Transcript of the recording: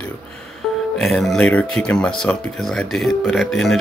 do. And later kicking myself because I did. But at the end of